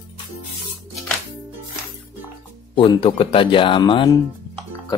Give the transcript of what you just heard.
Untuk ketajaman,